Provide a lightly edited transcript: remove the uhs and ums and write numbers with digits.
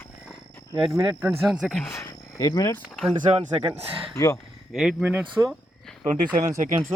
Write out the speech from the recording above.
8 minutes 27 seconds. 8 minutes 27 seconds. అయ్యో, 8 minutes 27 seconds.